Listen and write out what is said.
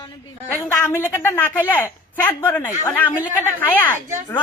কিন্তু আমি লেখাটা না খাইলে ফ্যাট বড় নাই, মানে আমি লেখাটা খাইয়া।